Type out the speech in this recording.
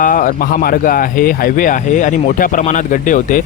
महामार्ग आहे, हायवे आहे आणि मोठ्या प्रमाणात गड्डे होते.